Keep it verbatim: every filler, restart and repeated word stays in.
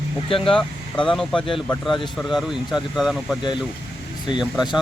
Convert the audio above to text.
ముఖ్యంగా ప్రధానోపాధ్యాయులు భట్టు రాజేశ్వర్ గారు, ఇన్ఛార్జి ప్రధానోపాధ్యాయులు శ్రీ ఎం ప్రశాంత్.